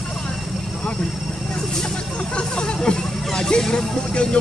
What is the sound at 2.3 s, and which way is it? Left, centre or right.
Speech, left.